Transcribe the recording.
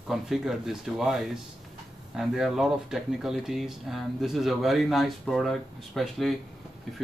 Configure this device, and there are a lot of technicalities, and this is a very nice product, especially if